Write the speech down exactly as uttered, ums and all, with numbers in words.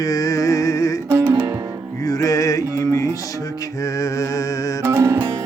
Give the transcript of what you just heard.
Yüreğimi söker.